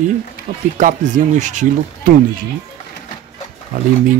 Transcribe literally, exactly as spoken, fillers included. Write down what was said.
E uma picapezinha no estilo Tuned, né? Ali mini.